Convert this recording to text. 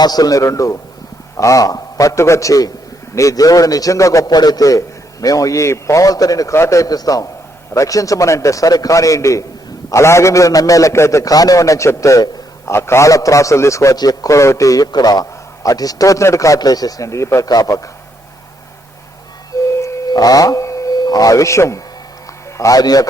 త్రాసుల్ని రెండు పట్టుకొచ్చి, నీ దేవుడు నిజంగా గొప్పోడైతే మేము ఈ పాములతో నిన్ను కాటైపిస్తాం, రక్షించమనంటే సరే కానివ్వండి, అలాగే మీరు నమ్మే లెక్క అయితే కానివ్వండి అని చెప్తే ఆ కాళ్ళ త్రాసులు తీసుకువచ్చి ఇక్కడ ఒకటి ఇక్కడ అటు ఇష్టం వచ్చినట్టు కాట్లు వేసేసినండి, ఈ పక్క ఆ పక్క. ఆ విషయం ఆయన యొక్క.